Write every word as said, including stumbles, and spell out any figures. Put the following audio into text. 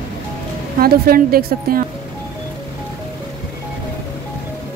हाँ तो फ्रेंड देख सकते हैं।